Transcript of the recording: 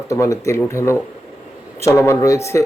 বর্তমানে তেল উঠানো চলমান রয়েছে।